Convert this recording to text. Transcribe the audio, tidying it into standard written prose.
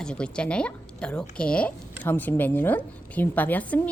가지고 있잖아요. 이렇게 점심 메뉴는 비빔밥이었습니다.